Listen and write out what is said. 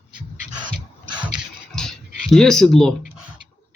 Є сідло.